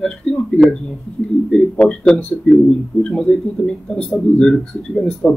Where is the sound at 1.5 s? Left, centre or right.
Centre.